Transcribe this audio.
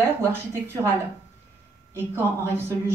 Ou architecturale. Et quand Henri Absolu.